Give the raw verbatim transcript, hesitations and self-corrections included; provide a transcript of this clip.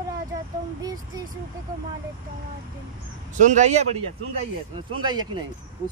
आ जाता हूँ, बीस तीस रुपए कमा लेता हूँ आठ दिन। सुन रही है बढ़िया, सुन रही है, सुन रही है कि नहीं?